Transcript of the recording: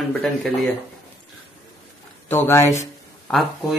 Button के लिए। तो गाइस आपको।